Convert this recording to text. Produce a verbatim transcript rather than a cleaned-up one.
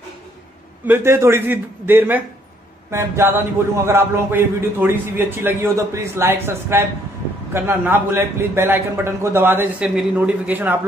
मिलते हैं थोड़ी सी देर में, मैं ज़्यादा नहीं बोलूँगा। अगर आप लोगों को ये वीडियो थोड़ी सी भी अच्छी लगी हो तो please like subscribe करना ना भूलें। Please bell icon button को दबा दें जिससे मेरी नोटिफिकेशन आप।